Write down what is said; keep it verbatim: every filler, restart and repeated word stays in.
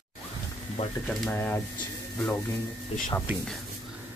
But करना ऐ अज्ज blogging ते शापिंग।